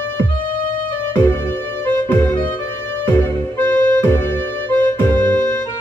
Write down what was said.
(no speech)